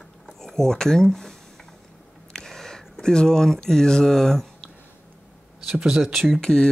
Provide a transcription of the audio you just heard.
Working. This one is Super Satsuki.